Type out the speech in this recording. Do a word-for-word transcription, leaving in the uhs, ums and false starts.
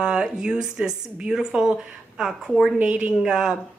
Uh, use this beautiful uh, coordinating uh,